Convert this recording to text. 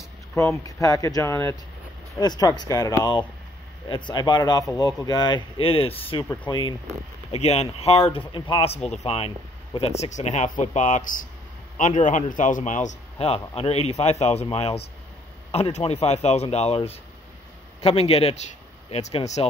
Chrome package on it. This truck's got it all. I bought it off a local guy. It is super clean. Again, hard, impossible to find with that 6.5 foot box. Under 100,000 miles. Hell, under 85,000 miles. Under $25,000. Come and get it. It's going to sell.